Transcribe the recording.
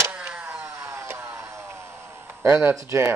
And that's a jam.